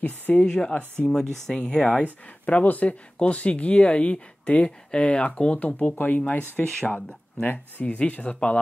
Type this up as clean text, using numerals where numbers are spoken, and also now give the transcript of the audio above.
Que seja acima de R$ 100 para você conseguir aí ter a conta um pouco aí mais fechada, né? Se existe essa palavra.